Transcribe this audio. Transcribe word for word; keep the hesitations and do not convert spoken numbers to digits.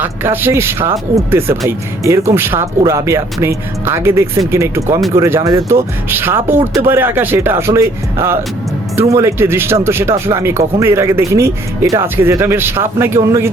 আকাশেই সাপ উঠতেছে ভাই, এরকম সাপ উড়া আমি আপনি আগে দেখছেন কিনা একটু কমেন্ট করে জানা যেত। সাপও উঠতে পারে আকাশে, এটা আসলে তুমুল একটি দৃষ্টান্ত, সেটা আসলে আমি কখনো এর আগে দেখিনি। এটা আজকে যেটা আমি সাপ নাকি অন্য কিছু।